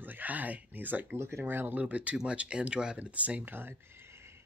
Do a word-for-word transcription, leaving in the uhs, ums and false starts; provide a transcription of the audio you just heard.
Like, hi. And he's like looking around a little bit too much and driving at the same time.